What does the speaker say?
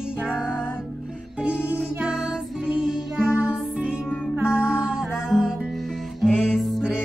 Brillas, brillas sin parar.